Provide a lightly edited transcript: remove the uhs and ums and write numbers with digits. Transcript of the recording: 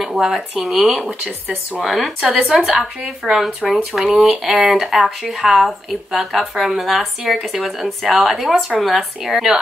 Wawatini, which is this one. So this one's actually from 2020, and I actually have a backup from last year because it was on sale. I think it was from last year. No,